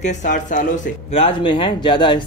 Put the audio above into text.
के 60 सालों से राज में है। ज्यादा।